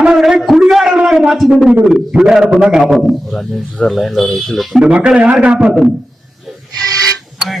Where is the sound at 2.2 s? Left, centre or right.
Centre.